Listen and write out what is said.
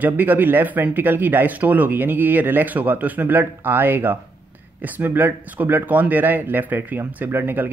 जब भी कभी लेफ्ट वेंट्रिकल की डायस्टोल होगी, यानी कि ये रिलैक्स होगा, तो इसमें ब्लड आएगा। इसमें ब्लड, इसको ब्लड कौन दे रहा है? लेफ्ट एट्रियम से ब्लड निकल के।